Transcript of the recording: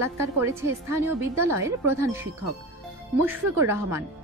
বলাৎকার করেছে স্থানীয় বিদ্যালয়ের প্রধান শিক্ষক মুশফিকুর রহমান।